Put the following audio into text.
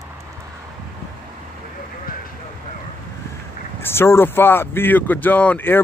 Certified vehicle, John.